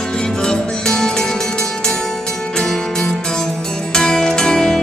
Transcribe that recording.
Leave of me.